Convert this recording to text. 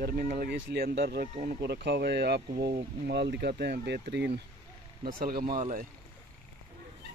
गर्मी न लगे इसलिए अंदर उनको रखा हुआ है। आपको वो माल दिखाते हैं, बेहतरीन नस्ल का माल है।